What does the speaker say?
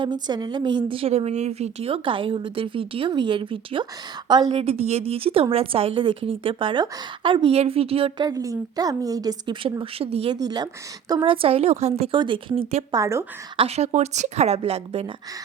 আমি চ্যানেলে মেহেন্দি সেরেমনির ভিডিও, গায়ে হলুদের ভিডিও, বিয়ের ভিডিও অলরেডি দিয়ে দিয়েছি, তোমরা চাইলে দেখে নিতে পারো। আর বিয়ের ভিডিওটার লিঙ্কটা আমি এই ডেসক্রিপশন বক্সে দিয়ে দিলাম, তোমরা চাইলে ওখান থেকেও দেখে নিতে পারো। আশা করছি খারাপ লাগবে না।